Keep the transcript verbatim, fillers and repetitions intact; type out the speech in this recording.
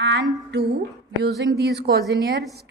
And two, using these Cuisenaire.